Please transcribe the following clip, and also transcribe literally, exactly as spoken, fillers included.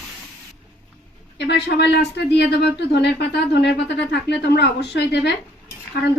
এবার সবাই লাস্টে দিয়ে দেবো একটু ধনের পাতা। ধনের পাতাটা থাকলে তোমরা অবশ্যই দেবে, কারণ।